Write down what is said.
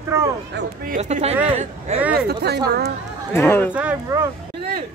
What's the time, man? What's the time, bro? Hey, what's the time, bro?